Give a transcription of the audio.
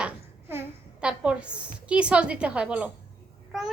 হ্যাঁ। তারপর কি সস দিতে হয় বলো?